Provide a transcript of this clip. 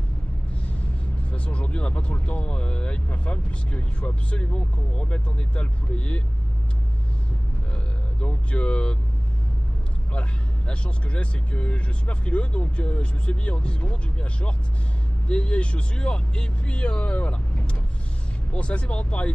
De toute façon, aujourd'hui, on n'a pas trop le temps avec ma femme, puisqu'il faut absolument qu'on remette en état le poulailler. Donc voilà, la chance que j'ai, c'est que je suis pas frileux, donc je me suis habillé en 10 secondes, j'ai mis un short, des vieilles chaussures, et puis voilà. Bon, c'est assez marrant de parler.